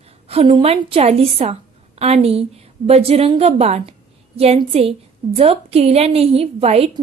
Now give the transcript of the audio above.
हनुमान चालिसा आणि बजरंग बाण यांचे जप केल्यानेही वाईट.